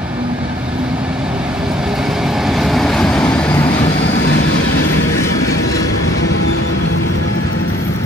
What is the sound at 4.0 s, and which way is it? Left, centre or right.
Vehicle, left.